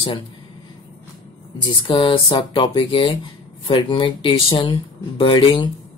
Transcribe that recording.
जिसका सब टॉपिक है फ्रेगमेंटेशन, बडिंग।